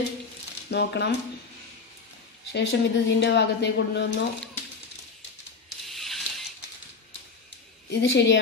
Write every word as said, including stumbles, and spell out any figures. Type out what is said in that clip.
നോക്കണം. ശേഷം ഇത് ഇതിന്റെ ഭാഗത്തേക്ക് കൊണ്ടുവന്നു. ഇത് ശരിയാണ്.